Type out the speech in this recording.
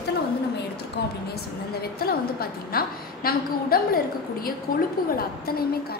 வெத்தலை வந்து நம்ம எடுத்துருக்கோம் அப்படின்னே சொல்லலாம். இந்த வெத்தலை வந்து பார்த்திங்கன்னா நமக்கு உடம்புல இருக்கக்கூடிய கொழுப்புகள் அத்தனையுமே.